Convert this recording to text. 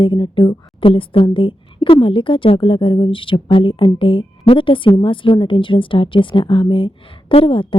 దిగినట్టు తెలుస్తోంది. ఇక మల్లికా జాగులా గారి గురించి చెప్పాలి అంటే మొదట సినిమాస్లో నటించడం స్టార్ట్ చేసిన ఆమె తరువాత